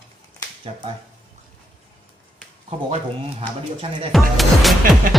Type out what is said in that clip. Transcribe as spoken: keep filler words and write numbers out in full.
จัดไป เขาบอกให้ผมหา buddy option ให้ได้